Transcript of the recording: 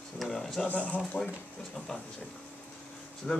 So there we are. Is that about halfway? That's not bad, is it? So there.